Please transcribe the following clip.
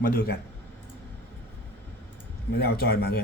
มาดูกัน ไม่ได้เอาจอยมาด้วย